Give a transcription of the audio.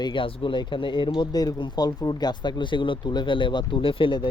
এই গাছগুলো এখানে এর মধ্যে এরকম ফল ফ্রুট গাছ থাকলে সেগুলো তুলে ফেলে বা তুলে ফেলে দেয়।